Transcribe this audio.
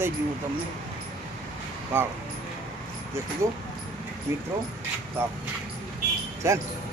જુઓ તમને ભાવ દેખજો મિત્રો, ભાવ છે ને.